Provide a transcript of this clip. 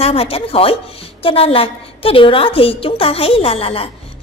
Sao mà tránh khỏi. Cho nên là cái điều đó thì chúng ta thấy là.